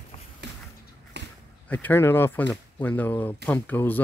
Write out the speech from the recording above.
I turn it off when the pump goes